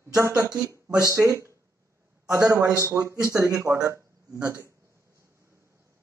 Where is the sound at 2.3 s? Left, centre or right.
Right.